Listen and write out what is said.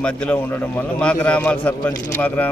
మధ్యలో ఉండడం వల్ల మా గ్రామాల సర్పంచ్లు మా గ్రామ.